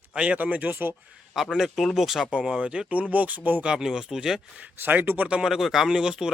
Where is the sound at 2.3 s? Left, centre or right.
Right.